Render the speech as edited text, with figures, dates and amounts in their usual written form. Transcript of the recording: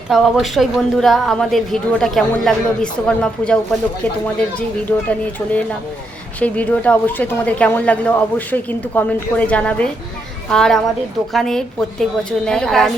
তা অবশ্যই বন্ধুরা, আমাদের ভিডিওটা কেমন লাগলো বিশ্বকর্মা পূজা উপলক্ষে তোমাদের যে ভিডিওটা নিয়ে চলে এলাম, সেই ভিডিওটা অবশ্যই তোমাদের কেমন লাগলো অবশ্যই কিন্তু কমেন্ট করে জানাবে। আর আমাদের দোকানে প্রত্যেক বছর নেয়, আর আমি।